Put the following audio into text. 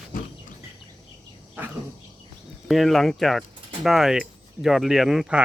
นี่หลังจากได้หยอดเหรียญผ่าน